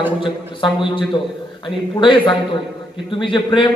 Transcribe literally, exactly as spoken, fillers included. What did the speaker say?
सांगू सांगू इच्छितो आणि पुढेही सांगतो की तुम्ही जे प्रेम.